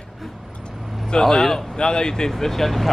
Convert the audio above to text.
So now that you taste this, you have to try.